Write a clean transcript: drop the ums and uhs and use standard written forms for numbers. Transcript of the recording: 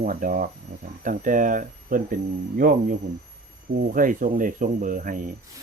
วดดอกว่าซั่นตั้งแต่เพิ่นเป็นโยมอยู่พุ่นผู้เคยส่งเลขส่งเบอร์ให้